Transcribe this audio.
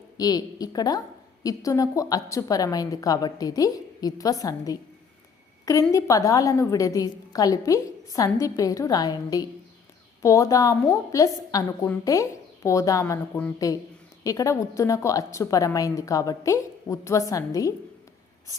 ఏ. ఇక్కడ ఇత్తునకు అచ్చుపరమైంది కాబట్టి ఇది ఇత్వ సంధి. క్రింది పదాలను కలిపి సంధి పేరు రాయండి. పోదాము ప్లస్ అనుకుంటే పోదామనుకుంటే. ఇక్కడ ఉత్తునకు అచ్చుపరమైంది కాబట్టి ఉత్వ సంధి.